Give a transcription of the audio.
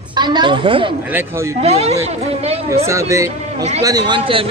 I like how you do your work, your survey. I was planning one time.